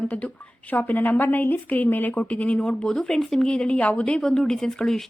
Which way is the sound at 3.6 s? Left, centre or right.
Left.